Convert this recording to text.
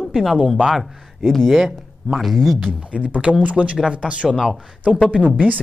Pump na lombar, ele é maligno, porque é um músculo antigravitacional. Então o pump no bíceps